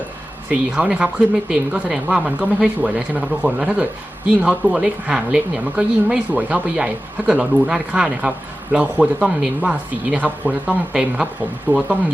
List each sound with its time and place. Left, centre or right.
0.5 s speech: centre
11.7 s speech: right